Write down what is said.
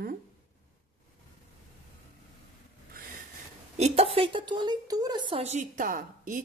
E tá feita a tua leitura, Sagita. E